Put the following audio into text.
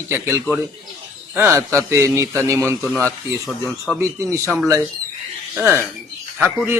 Tackle করে। হ্যাঁ, তাতে নেতা নিমন্ত্রণ, আত্মীয় স্বজন সবই তিনি সামলায়। হ্যাঁ, ঠাকুরই।